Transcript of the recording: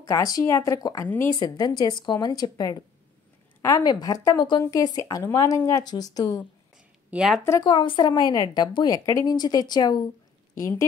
కాశీయాత్రకు అన్నీ సిద్ధం చేసుకోమని చెప్పాడు. ఆమె భర్త ముఖంకేసి అనుమానంగా చూస్తూ, యాత్రకు అవసరమైన డబ్బు ఎక్కడి నుంచి తెచ్చావు? ఇంటి